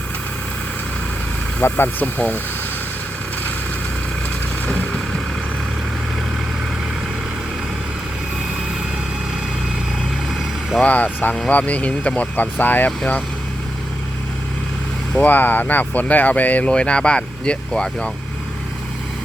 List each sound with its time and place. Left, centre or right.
1.8 s speech: left
4.7 s vehicle: centre
10.8 s speech: left
15.1 s speech: left